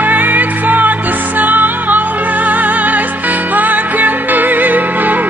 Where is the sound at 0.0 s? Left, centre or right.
Right.